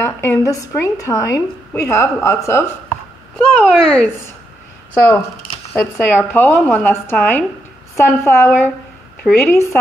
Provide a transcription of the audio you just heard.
In the springtime, we have lots of flowers. So let's say our poem one last time. Sunflower, pretty.